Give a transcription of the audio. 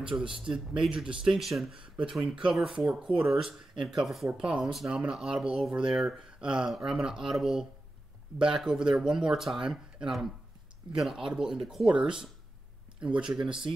Or the major distinction between cover four quarters and cover four palms. Now I'm going to audible over there, or I'm going to audible back over there one more time, and I'm going to audible into quarters. And what you're going to see